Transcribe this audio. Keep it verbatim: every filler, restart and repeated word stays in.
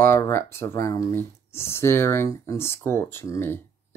Fire wraps around me, searing and scorching me.